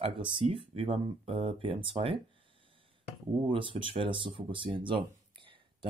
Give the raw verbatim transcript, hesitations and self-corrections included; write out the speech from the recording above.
Aggressiv, wie beim äh, P M zwei. Oh, das wird schwer, das zu fokussieren. So.